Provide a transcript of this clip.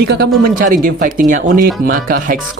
Jika kamu mencari game fighting yang unik, maka High